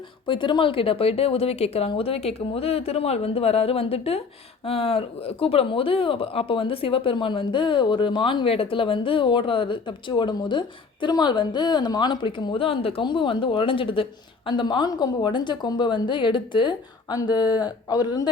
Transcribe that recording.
போய் திருமால் கிட்ட போயிட்டு உதவி கேட்குறாங்க. உதவி கேட்கும்போது திருமால் வந்து வராரு. வந்துட்டு கூப்பிடும் போது அப்போ வந்து சிவபெருமான் வந்து ஒரு மான் வேடத்தில் வந்து ஓடுறாரு. தப்பிச்சு ஓடும் போது திருமால் வந்து அந்த மானை பிடிக்கும் போது அந்த கொம்பு வந்து உடஞ்சிடுது. அந்த மான் கொம்பு உடஞ்ச கொம்பை வந்து எடுத்து அந்த அவர் இருந்த.